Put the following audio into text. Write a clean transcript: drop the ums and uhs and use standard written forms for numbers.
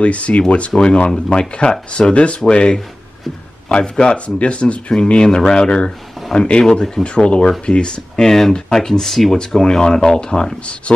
See what's going on with my cut. So this way, I've got some distance between me and the router. I'm able to control the workpiece and I can see what's going on at all times. So